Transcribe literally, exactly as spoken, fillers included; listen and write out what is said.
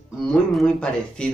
Muy muy parecido.